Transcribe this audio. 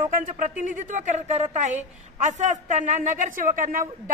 लोकांचं प्रतिनिधित्व करत आहे. असं असताना नगरसेवकांना.